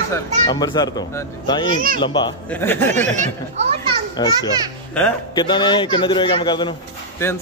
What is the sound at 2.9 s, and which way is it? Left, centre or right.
Speech, right.